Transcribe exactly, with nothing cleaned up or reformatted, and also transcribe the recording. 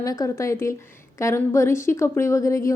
करता येतील, कारण बरीचशी कपडे वगैरे घेऊन.